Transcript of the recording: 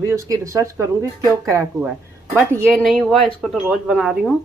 अभी उसकी रिसर्च करूँगी क्यों क्रैक हुआ है, बट ये नहीं हुआ, इसको तो रोज़ बना रही हूँ।